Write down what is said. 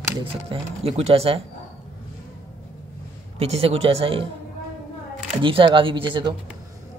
देख सकते हैं ये कुछ ऐसा है, पीछे से कुछ ऐसा ही है, अजीब सा है काफ़ी पीछे से तो।